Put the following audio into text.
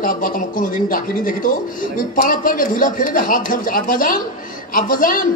আব্বা তোমাকে কোনোদিন ডাকিনি দেখি তো। ওই পাড়া পাড়ে ধুলা ফেলে দিয়ে হাত ধরছে, আব্বা যান আব্বা যান।